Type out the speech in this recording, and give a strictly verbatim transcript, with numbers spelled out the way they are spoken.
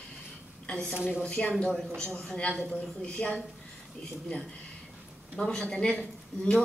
Han estado negociando el Consejo General del Poder Judicial. Y dice, mira, vamos a tener no.